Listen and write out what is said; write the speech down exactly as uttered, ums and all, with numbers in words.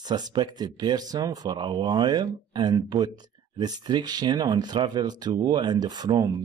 Suspected person for a while and put restriction on travel to and from.